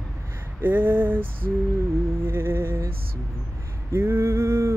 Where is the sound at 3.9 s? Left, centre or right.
Right.